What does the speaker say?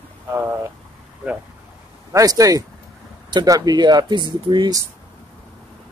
Yeah. Nice day. Turned out to be 50 degrees.